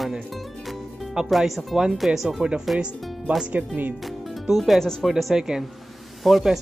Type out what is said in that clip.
A price of 1 peso for the first basket made, 2 pesos for the second, 4 pesos.